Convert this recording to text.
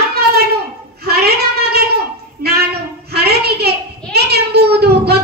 ನಮ್ಮವನು ಹರನ ಮಗನು, ನಾನು ಹರನಿಗೆ ಏನೆಂಬುದು.